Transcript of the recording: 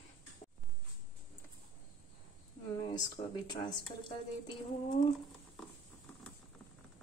मैं इसको अभी ट्रांसफ़र कर देती हूँ।